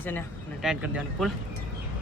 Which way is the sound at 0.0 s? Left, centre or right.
Centre.